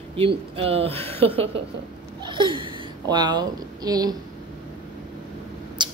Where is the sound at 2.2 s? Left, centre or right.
Centre.